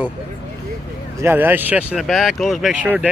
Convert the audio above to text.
He's got the ice chest in the back. Always make sure.